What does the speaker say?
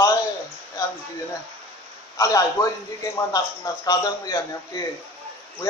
É alegria, né? Aliás, hoje em dia quem manda nas casas é a mulher mesmo, porque mulher.